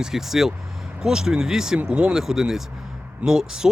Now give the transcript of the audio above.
Кінських сил. Коштує він 8 умовних одиниць. Ну,